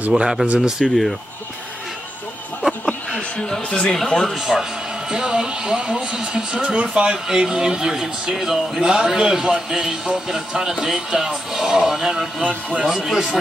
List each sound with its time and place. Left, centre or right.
0.1 s speech: centre
2.6 s a sound: centre
3.9 s speech: centre
4.4 s speech: centre